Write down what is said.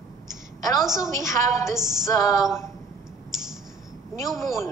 And also we have this new moon.